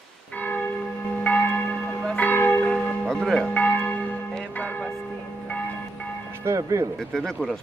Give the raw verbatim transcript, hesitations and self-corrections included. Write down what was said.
Barba Stipe. Andreja? E, barba Stipe. Šta je bilo? Jel te neko